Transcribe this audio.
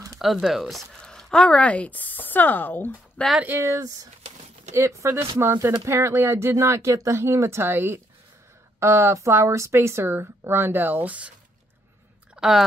of those. All right, so that is it for this month. And apparently I did not get the hematite flower spacer rondelles.